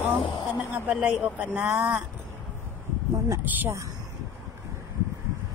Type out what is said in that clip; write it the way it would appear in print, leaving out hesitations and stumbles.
Oh, kana nga balay o kana. Muna siya.